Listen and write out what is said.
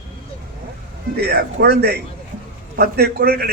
இந்த குழந்தை 10 குரல்களை.